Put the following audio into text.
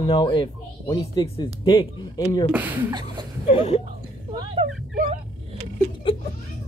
Know if when he sticks his dick in your. What the fuck?